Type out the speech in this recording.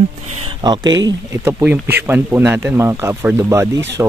Okay, ito po yung fish pond po natin, mga ka-for the body. So,